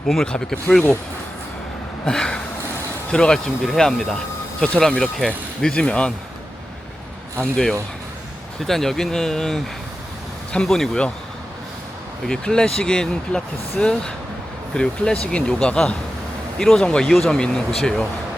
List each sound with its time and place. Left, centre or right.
0.3 s speech: centre
2.0 s speech: centre
7.5 s speech: centre
12.3 s speech: centre